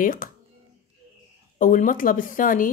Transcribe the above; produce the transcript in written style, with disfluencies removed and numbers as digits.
أو المطلب الثاني.